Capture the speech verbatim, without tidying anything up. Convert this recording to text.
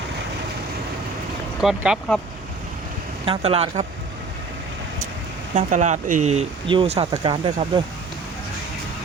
ก่อนกลับครับ ย่างตลาดครับ ย่างตลาดเอออยู่ชาติการด้วยครับเด้อ